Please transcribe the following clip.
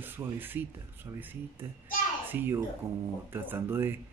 Suavecita, suavecita. Sí, o como tratando de.